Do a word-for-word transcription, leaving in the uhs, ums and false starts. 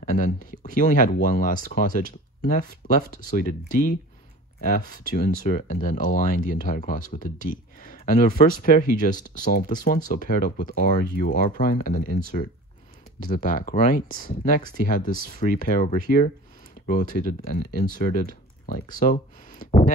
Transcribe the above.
And then he only had one last cross edge left, left, so he did D, F to insert, and then align the entire cross with the D. And the first pair, he just solved this one, so paired up with R, U, R prime, and then insert to the back right. Next, he had this free pair over here, rotated and inserted like so.